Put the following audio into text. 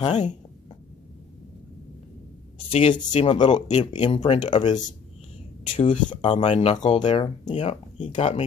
Hi. See my little imprint of his tooth on my knuckle there? Yeah, he got me.